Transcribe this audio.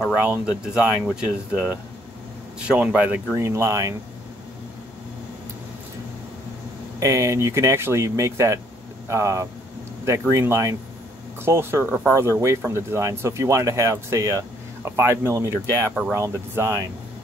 around the design, which is the shown by the green line. And you can actually make that green line closer or farther away from the design. So if you wanted to have, say, a 5 millimeter gap around the design,